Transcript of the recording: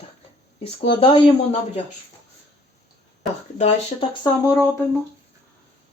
Так. І складаємо на бляшку. Так, далі так само робимо.